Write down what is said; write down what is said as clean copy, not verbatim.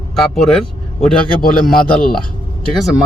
কাপড়ের, ওটাকে বলে মাদাল্লা, ঠিক আছে?